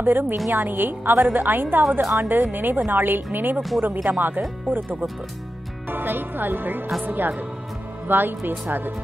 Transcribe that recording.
மாபெரும் விஞ்ஞானியை அவரது 5வது ஆண்டு நினைவு நாளில் நினைவு கூறும் விதமாக ஒரு தொகுப்பு. கை கால்கள் அசையாது, வாய் பேசாது.